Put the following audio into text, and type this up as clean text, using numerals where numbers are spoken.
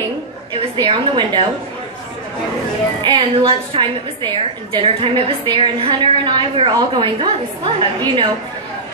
It was there on the window. And lunchtime it was there, and dinner time it was there, and Hunter and I, we were all going, God, this slug, you know.